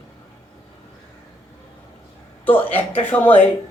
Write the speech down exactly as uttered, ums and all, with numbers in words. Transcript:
তো একটা সময়।